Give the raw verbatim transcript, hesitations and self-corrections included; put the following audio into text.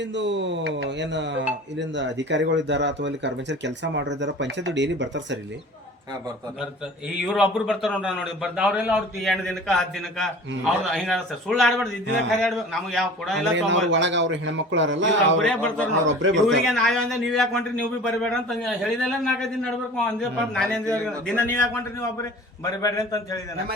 ಇಂದು ಏನು ಇಲ್ಲಿಂದ ಅಧಿಕಾರಿಗಳು ಇದ್ದಾರ ಅಥವಾ ಇಲ್ಲಿ ಕರ್ಮಚಾರಿ ಕೆಲಸ ಮಾಡೋರಿದ್ದಾರ? ಪಂಚಾಯತ್ ಡೈಲಿ ಬರ್ತಾರೆ ಸರ್ ಇಲ್ಲಿ? ಹಾ, ಬರ್ತಾರೆ. ಬರ್ತಾರೆ. ಇವ್ರು ಒಬ್ರು ಬರ್ತಾರ ನೋಡ್ರ ನೋಡಿ ಬರ್ದ ಅವ್ರೆಲ್ಲ ಅವ್ರ ಎಂಟು ದಿನಕ್ಕ ಹತ್ತು ದಿನಕ್ಕ ಅವ್ರ ಹಿಂಗ ಸರ್. ಸುಳ್ಳು ಆಡ್ಬಾರ್ದು, ಇದ್ದಿದ್ದ ಖರೆ ಆಡ್ಬೇಕು. ನಮ್ಗೆ ಯಾವ ಕೂಡ ಇಲ್ಲ. ಅಂದ್ರೆ ಏನ್ ಅವ್ರ ಒಳಗ ಅವ್ರ ಹೆಣ್ಮಕ್ಳು ಅರಲ್ಲ, ಇವ್ರು ಒಬ್ಬರೇ ಬರ್ತಾರ. ಅವ್ರೊಬ್ರೇ ಬರ್ತಾರೆ. ಇವ್ರಿಗೆ ನಾವೇ ಅಂದ್ರೆ ನೀವ್ ಯಾಕೆ ಹೊಂಟ್ರಿ, ನೀವು ಬಿ ಬರಬೇಡ ಅಂತ ಹೇಳಿದೆಲ್ಲ. ನಾಲ್ಕೈದು ದಿನ ನಡ್ಬೇಕು ಅಂದೆ ಪಾಪ. ನಾನೇ ಅಂದೆ ಅವ್ರಿಗೆ, ದಿನ ನೀವ್ ಯಾಕೆ ಹೊಂಟ್ರಿ, ನೀವು ಒಬ್ಬರೇ ಬರಬೇಡ್ರಿ ಅಂತ ಅಂತ ಹೇಳಿದೆ ನಾನು.